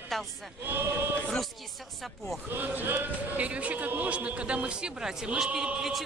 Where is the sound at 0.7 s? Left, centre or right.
Right.